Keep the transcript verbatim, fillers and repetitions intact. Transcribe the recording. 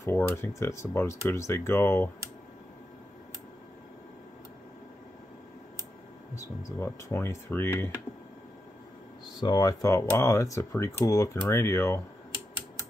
I think that's about as good as they go. This one's about twenty-three. So I thought, wow, that's a pretty cool looking radio.